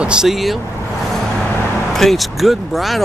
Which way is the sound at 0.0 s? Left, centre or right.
Centre.